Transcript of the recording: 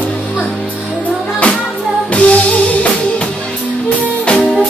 And all I love you.